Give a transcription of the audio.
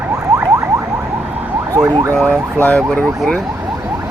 চন্দ্রা ফ্লাইওভারের উপরে।